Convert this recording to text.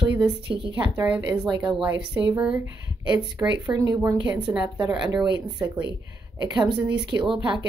This Tiki Cat Thrive is like a lifesaver. It's great for newborn kittens and up that are underweight and sickly. It comes in these cute little packages.